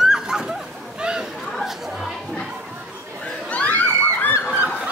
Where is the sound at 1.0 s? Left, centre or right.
Centre.